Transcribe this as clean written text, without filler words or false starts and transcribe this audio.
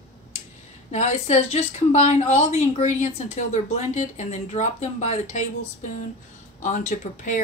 Now it says just combine all the ingredients until they're blended and then drop them by the tablespoon onto